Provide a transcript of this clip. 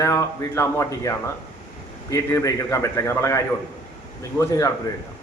വീട്ടിലെ അമ്മ ഒറ്റയ്ക്കാണ്, വീട്ടിൽ ബ്രേക്ക് എടുക്കാൻ പറ്റില്ല, ഇങ്ങനെ പല കാര്യമുണ്ട്. ബിഗ് ബോസ് എനിക്ക് താല്പര്യമില്ല.